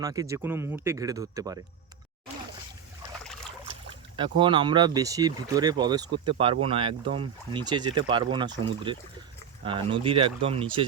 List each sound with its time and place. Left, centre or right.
0.0 s speech: centre
3.8 s speech: centre